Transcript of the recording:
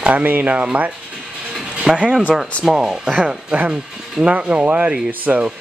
I mean, my hands aren't small. I'm not gonna lie to you, so.